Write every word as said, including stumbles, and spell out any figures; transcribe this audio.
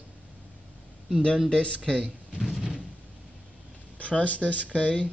Then this key. Press this key.